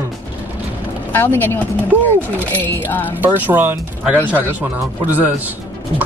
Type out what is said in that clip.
I don't think anyone can compare to a First run. I got to try this one now. What is this?